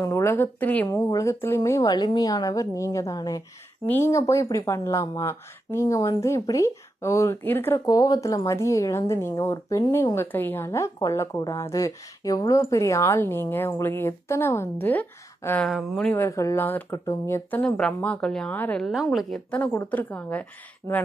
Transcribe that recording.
உலகத்திலேயே உலகத்திலையுமே வலிமையானவர் நீங்கள் தானே, நீங்கள் போய் இப்படி பண்ணலாமா? நீங்கள் வந்து இப்படி ஒரு இருக்கிற கோவத்தில் மதியை இழந்து நீங்கள் ஒரு பெண்ணை உங்கள் கையால் கொல்லக்கூடாது. எவ்வளோ பெரிய ஆள் நீங்கள், உங்களுக்கு எத்தனை வந்து முனிவர்கள்லாம் இருக்கட்டும், எத்தனை பிரம்மாக்கள் யாரெல்லாம் உங்களுக்கு எத்தனை கொடுத்துருக்காங்க.